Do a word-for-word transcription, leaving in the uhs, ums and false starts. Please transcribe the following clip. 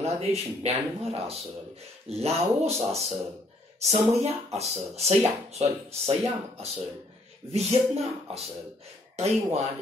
बांगलादेश, म्यानमार असल, लाओस असल, समया असल, सयाम सॉरी सयाम असल, व्हिएतनाम असल, तैवान.